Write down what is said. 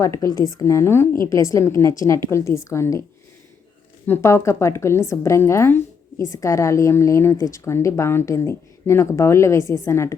అటుకులు తీసుకున్నాను. ఈ ప్లేస్లో మీకు నచ్చిన అటుకులు తీసుకోండి. ముప్పావు కప్పు అటుకుల్ని శుభ్రంగా ఇసుక రాళ్ళు ఏం లేనివి తెచ్చుకోండి, బాగుంటుంది. నేను ఒక బౌల్లో వేసేసాను.